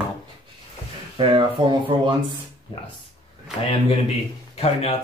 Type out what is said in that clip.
Very formal for once. Yes. I am going to be cutting out.